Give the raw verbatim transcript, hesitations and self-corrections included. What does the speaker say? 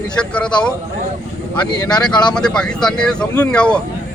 निषेध करत आहोत आणि येणाऱ्या काळामध्ये पाकिस्तानने हे समजून घ्यावं.